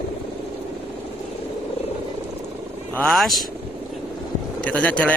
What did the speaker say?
Mas, di atasnya ada.